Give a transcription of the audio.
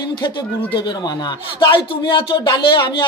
খেতে গুরুদেবের মানা। তাই তুমি আছো ডালে, আমি।